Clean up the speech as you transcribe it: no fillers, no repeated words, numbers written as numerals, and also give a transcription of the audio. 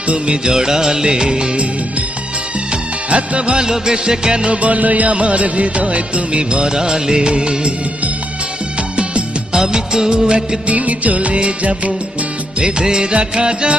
তুমি জড়ালে? এত ভালোবেসে কেন বলো আমার হৃদয় তুমি ভরালে? আমি তো একদিন চলে যাব, বেঁধে রাখা।